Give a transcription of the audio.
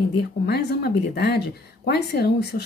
Com mais amabilidade quais serão os seus.